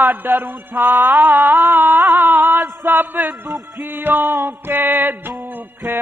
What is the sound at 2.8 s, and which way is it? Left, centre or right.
Music, right.